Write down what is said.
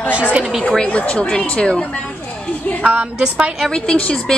She's going to be great with children too. Despite everything she's been